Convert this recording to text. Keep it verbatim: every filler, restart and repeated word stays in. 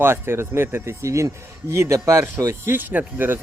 Попасти, розмитнитись, і він їде першого січня туди.